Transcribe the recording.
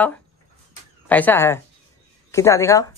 पैसा है कितना दिखाओ।